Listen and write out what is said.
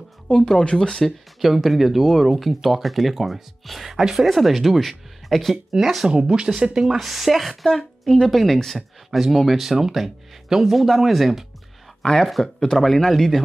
ou em prol de você, que é o empreendedor ou quem toca aquele e-commerce. A diferença das duas é que nessa robusta você tem uma certa independência, mas em momentos você não tem. Então vou dar um exemplo. Na época, eu trabalhei na Líder.